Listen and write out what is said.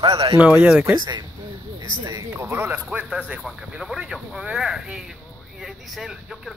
¿Una olla de qué? Cobró las cuentas de Juan Camilo Morillo. Y dice él, yo quiero